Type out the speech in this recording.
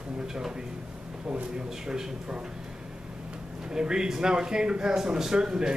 From which I'll be pulling the illustration from. And it reads, "Now it came to pass on a certain day